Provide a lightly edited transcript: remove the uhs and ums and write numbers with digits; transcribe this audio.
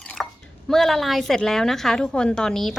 เมื่อละลายเสร็จแล้วนะคะ ทุกคนตอนนี้